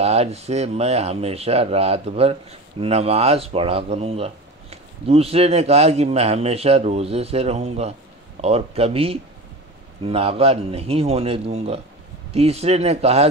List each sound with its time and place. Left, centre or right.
0.0 s speech: right